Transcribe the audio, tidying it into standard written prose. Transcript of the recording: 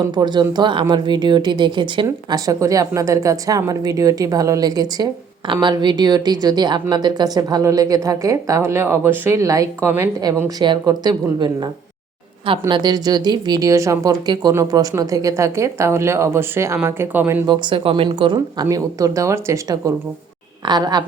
পর্যন্ত আমার ভিডিওটি দেখেছেন, আশা করি আপনাদের কাছে আমার ভিডিওটি ভালো লেগেছে। আমার ভিডিওটি যদি আপনাদের কাছে ভালো লেগে থাকে তাহলে অবশ্যই লাইক, কমেন্ট এবং শেয়ার করতে ভুলবেন না। আপনাদের যদি ভিডিও সম্পর্কে কোনো প্রশ্ন থেকে থাকে তাহলে অবশ্যই আমাকে কমেন্ট বক্সে কমেন্ট করুন, আমি উত্তর দেওয়ার চেষ্টা করব। আর।